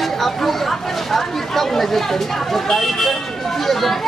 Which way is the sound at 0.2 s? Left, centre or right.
Centre.